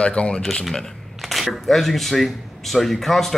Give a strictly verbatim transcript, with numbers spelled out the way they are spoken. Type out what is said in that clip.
Back on in just a minute. As you can see, so you constant.